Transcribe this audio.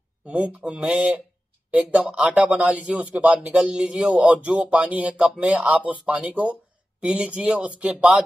मुंह में एकदम आटा बना लीजिए, उसके बाद निगल लीजिए और जो पानी है कप में आप उस पानी को पी लीजिए। उसके बाद।